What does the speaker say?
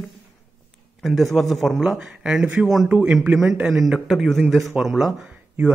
And this was the formula. And if you want to implement an inductor using this formula, you